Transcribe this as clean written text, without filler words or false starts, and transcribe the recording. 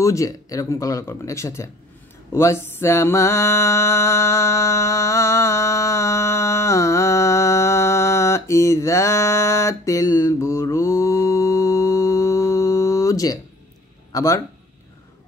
এরকম কলকলা করবেন একসাথে। ওয়াসসামাই যাতিল বুরুজ। আবার।